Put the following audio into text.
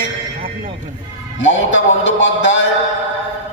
Mamata Bandyopadhyay.